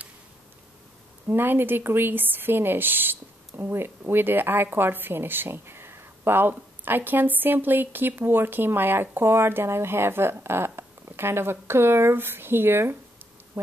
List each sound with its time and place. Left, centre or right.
1.3 s speech: right